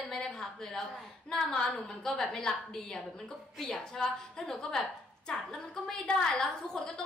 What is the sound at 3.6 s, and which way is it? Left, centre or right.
A woman's voice, centre.